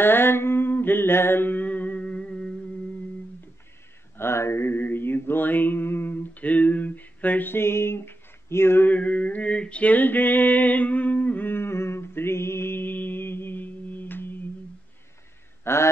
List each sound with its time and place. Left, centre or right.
0.0 s mantra: left; by 2.5 s centre
4.2 s mantra: left
8.9 s a sound: left
15.6 s speech: left